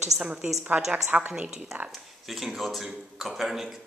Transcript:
To some of these projects, how can they do that? They can go to Kopernik.